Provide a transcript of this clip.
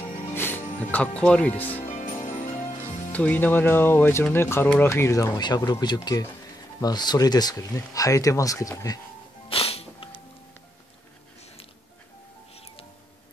かっこ悪いです。と言いながら、親父のね、カローラフィールダーも160系、まあそれですけどね、生えてますけどね。